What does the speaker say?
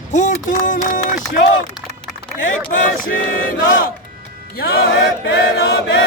Kurtuluş yok tek başına, ya hep beraber.